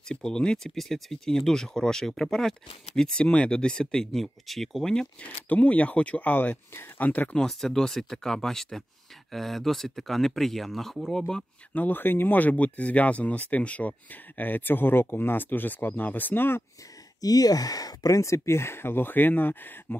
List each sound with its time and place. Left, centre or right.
0.1 s speech: centre
5.2 s speech: left
6.7 s speech: left
7.3 s speech: centre
11.7 s speech: left
17.2 s speech: left